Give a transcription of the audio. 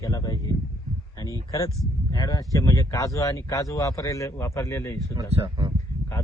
केला पाहिजे. आणि खरंच ॲडव्हान्सचे म्हणजे काजू आणि काजू वापरलेले आहे सुद्धा. अच्छा. काजू.